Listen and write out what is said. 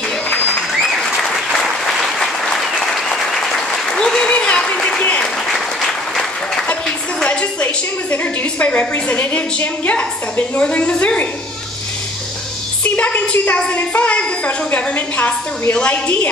You. Well, then it happened again. A piece of legislation was introduced by Representative Jim Guest up in northern Missouri. See, back in 2005, the federal government passed the Real ID.